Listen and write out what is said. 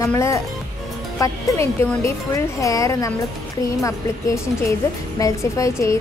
നമ്മൾ 10 മിനിറ്റും കൊണ്ട് ഈ ഫുൾ ഹെയർ നമ്മൾ ക്രീം അപ്ലിക്കേഷൻ ചെയ്ത് മെൽസിഫൈ ചെയ്ത്.